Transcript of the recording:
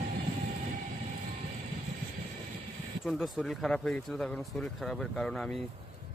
প্রচণ্ড শরীর খারাপ হয়ে গেছিলো, তার কারণে শরীর খারাপের কারণে আমি